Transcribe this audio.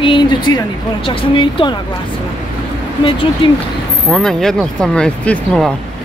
I inducirani porod, čak sam joj i to naglasila. Međutim, Ona jednostavno je stisnula.